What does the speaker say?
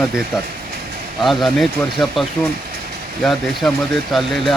देतात. आज अनेक वर्षापासून या देशामध्ये चाललेल्या.